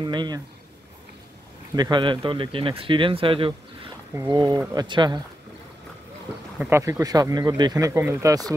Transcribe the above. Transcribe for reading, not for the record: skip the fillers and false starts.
नहीं है देखा जाए तो, लेकिन एक्सपीरियंस है जो वो अच्छा है। काफ़ी कुछ आपने को देखने को मिलता है।